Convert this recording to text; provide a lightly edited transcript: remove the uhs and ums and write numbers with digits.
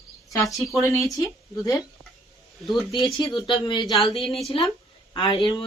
চাচি করে নিয়েছি, দুধ দিয়েছি, দুধটা জাল দিয়ে নিয়েছিলাম। আর এর